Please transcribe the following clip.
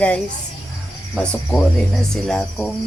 Guys, masuko rin na sila kung.